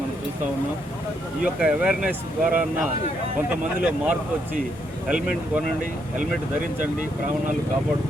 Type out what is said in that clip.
మనం చూస్తూ ఉన్నాం. ఈ యొక్క అవేర్నెస్ ద్వారా కొంతమందిలో మార్పు వచ్చి హెల్మెట్ కొనండి, హెల్మెట్ ధరించండి, ప్రాణాలు కాపాడుకోండి.